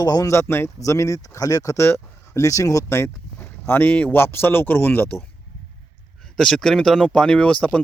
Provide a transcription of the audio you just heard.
वाहून जात नाहीत, जमिनीत खाली खतं लिचिंग होत नाहीत आणि वापसा लवकर होऊन जातो. तर शेतकरी मित्रांनो, पाणी व्यवस्थापन.